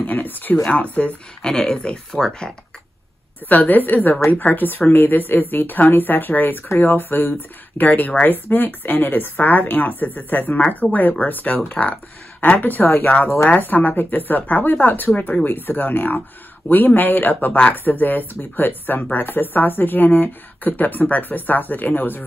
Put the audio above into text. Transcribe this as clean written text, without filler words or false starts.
And it's 2 ounces, and it is a 4-pack. So this is a repurchase for me. This is the Tony Chachere's Creole Foods Dirty Rice Mix, and it is 5 ounces. It says microwave or stovetop. I have to tell y'all, the last time I picked this up, probably about 2 or 3 weeks ago now, we made up a box of this. We put some breakfast sausage in it, cooked up some breakfast sausage, and it was